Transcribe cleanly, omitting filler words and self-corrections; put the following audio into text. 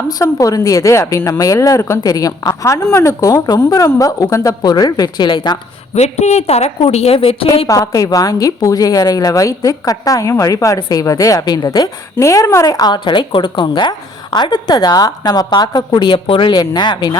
அம்சம் பொருந்தியது அப்படின்னு நம்ம எல்லாருக்கும் தெரியும். ஹனுமனுக்கும் ரொம்ப ரொம்ப உகந்த பொருள் வெற்றிலை தான். வெற்றியை தரக்கூடிய வெற்றிலை பாக்கை வாங்கி பூஜை அறையில வைத்து கட்டாயம் வழிபாடு செய்வது அப்படின்றது நேர்மறை ஆற்றலை கொடுக்குங்க. அடுத்ததா நம்ம பார்க்கக்கூடிய பொருள் என்ன அப்படின்னா